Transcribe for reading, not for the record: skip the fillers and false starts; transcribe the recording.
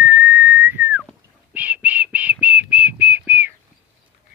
(no speech)